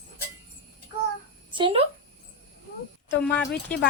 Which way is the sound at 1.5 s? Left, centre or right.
Centre.